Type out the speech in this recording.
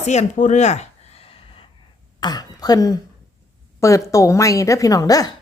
เซียนภูเรือ เพิ่นเปิดโตใหม่เด้อพี่น้องเด้อ